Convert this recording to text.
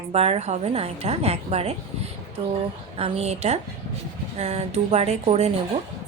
একবার হবে না এটা একবারে, তো আমি এটা দুবারে করে নেব।